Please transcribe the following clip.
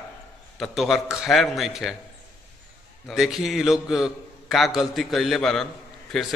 त तोहर खैर नहीं खे। देखी ई लोग का गलती कइले बारन फिर से।